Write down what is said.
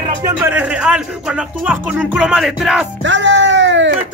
Rapeando eres real cuando actúas con un croma detrás. ¡Dale!